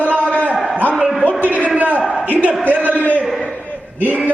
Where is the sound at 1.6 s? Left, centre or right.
Right.